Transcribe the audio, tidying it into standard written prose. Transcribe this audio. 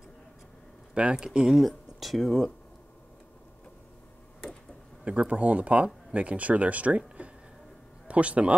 Back into the gripper hole in the pod, making sure they're straight. Push them up.